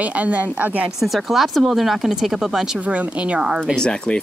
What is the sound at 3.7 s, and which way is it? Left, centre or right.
Speech, centre.